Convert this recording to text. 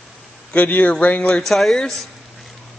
Goodyear Wrangler tires.